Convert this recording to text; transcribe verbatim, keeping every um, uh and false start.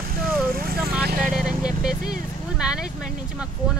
So రూడ్గా మాట్లాడారని చెప్పేసి school management నుంచి మాకు ఫోన్.